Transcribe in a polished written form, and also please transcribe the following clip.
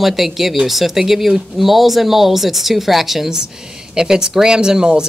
What they give you. So if they give you moles and moles, it's two fractions. If it's grams and moles,